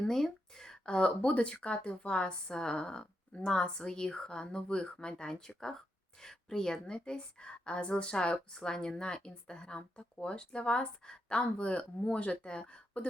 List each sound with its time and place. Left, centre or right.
0.1 s a woman's voice: centre